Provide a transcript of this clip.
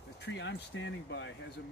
The tree I'm standing by has a